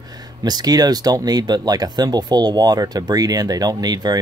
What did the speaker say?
Mosquitoes don't need but like a thimbleful of water to breed in. They don't need very